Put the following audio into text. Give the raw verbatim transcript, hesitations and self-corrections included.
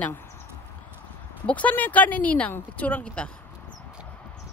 Ninang. Buksan mo yung car ni Ninang. Picturean kita.